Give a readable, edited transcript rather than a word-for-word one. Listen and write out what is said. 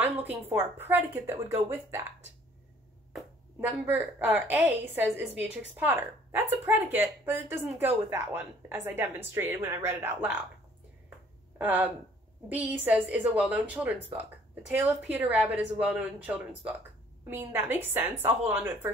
I'm looking for a predicate that would go with that. Number A says, is Beatrix Potter. That's a predicate, but it doesn't go with that one, as I demonstrated when I read it out loud. B says, is a well-known children's book. The Tale of Peter Rabbit is a well-known children's book. I mean, that makes sense. I'll hold on to it for a